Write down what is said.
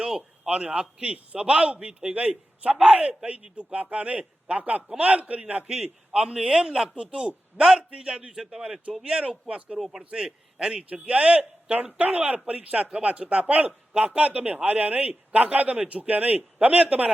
અને આખી સભા ઊભી થઈ ગઈ. સભાએ કહી દીધું કાકાને, કાકા કમાલ કરી નાખી, અમને એમ લાગતું હતું દર ત્રીજા દિવસે તમારે ચોવિહારો ઉપવાસ કરવો પડશે, એની જગ્યાએ ત્રણ ત્રણ વાર પરીક્ષા થવા છતાં પણ કાકા તમે હાર્યા નહીં, કાકા તમે ઝૂક્યા નહીં, તમે તમારા